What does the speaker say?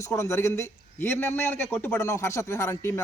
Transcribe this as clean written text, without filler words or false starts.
తీసుకోవడం జరిగింది. ఈ నిర్ణయానికే కట్టుబడినాం హర్షత్ విహారం టీం.